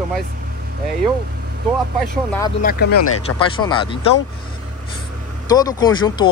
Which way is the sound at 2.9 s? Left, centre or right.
Left.